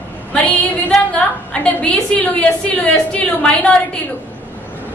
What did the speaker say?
మరి ఈ విధంగా అంటే బీసీలు, ఎస్సీలు, ఎస్టీలు, మైనారిటీలు.